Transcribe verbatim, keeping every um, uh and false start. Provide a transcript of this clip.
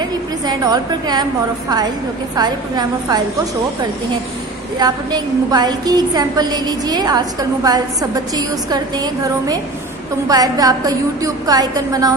Represent all program or file, जो कि सारे प्रोग्राम और फाइल को शो करते हैं। आप अपने मोबाइल की एग्जांपल ले लीजिए। आजकल मोबाइल सब बच्चे यूज़ करते हैं घरों में, तो मोबाइल में आपका यूट्यूब का आइकन बना।